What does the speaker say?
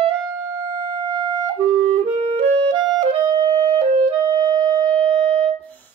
(no speech)